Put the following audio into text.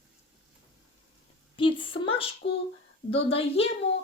Підсмажку додаємо.